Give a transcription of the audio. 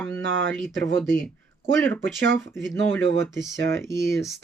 На літр води, колір почав відновлюватися і